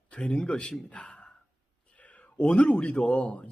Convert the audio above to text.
되는 것입니다. 오늘 우리도